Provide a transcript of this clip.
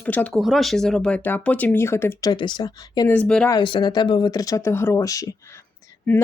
Спочатку гроші заробити, а потім їхати вчитися. Я не збираюся на тебе витрачати гроші.